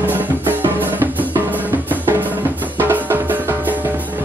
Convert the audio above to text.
(no speech)